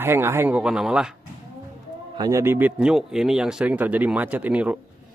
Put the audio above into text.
Aheng-aheng pokoknya malah. Hanya di Beat New ini yang sering terjadi macet ini.